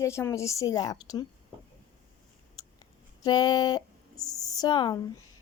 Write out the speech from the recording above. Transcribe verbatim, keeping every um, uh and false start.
Çilek emojisiyle yaptım. Ve son.